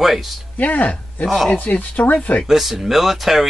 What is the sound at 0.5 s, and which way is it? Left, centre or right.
Speech, left.